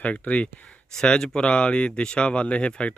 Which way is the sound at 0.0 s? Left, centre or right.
Left.